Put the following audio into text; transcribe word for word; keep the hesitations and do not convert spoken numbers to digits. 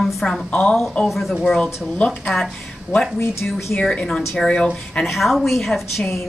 From all over the world to look at what we do here in Ontario and how we have changed.